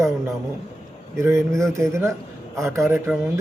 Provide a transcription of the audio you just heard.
ఉన్నాము. 28వ తేదీన ఆ కార్యక్రమం ఉంది.